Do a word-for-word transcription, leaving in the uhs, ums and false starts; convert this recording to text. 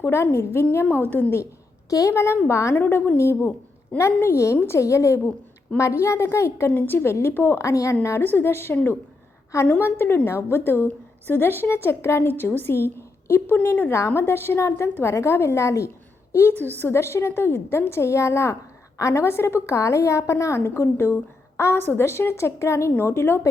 కూడా నిర్వీర్యం అవుతుంది. కేవలం వానరుడవు నీవు, నన్ను ఏమి చెయ్యలేవు. మర్యాదగా ఇక్కడి నుంచి వెళ్ళిపో అని అన్నాడు సుదర్శనుడు. హనుమంతుడు నవ్వుతూ సుదర్శన చక్రాన్ని చూసి, ఇప్పుడు నేను రామదర్శనార్థం త్వరగా వెళ్ళాలి. ఈ సుదర్శనతో యుద్ధం చెయ్యాలా? అనవసరపు కాలయాపన అనుకుంటూ ఆ సుదర్శన చక్రాన్ని నోటిలో.